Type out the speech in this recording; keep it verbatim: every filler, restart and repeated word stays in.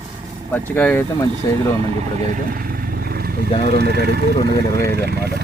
పచ్చికాయ అయితే మంచి సైజులో ఉందండి ఇప్పటికైతే. ఈ జనవరి రెండో తారీఖు రెండు వేల ఇరవై ఐదు అనమాట.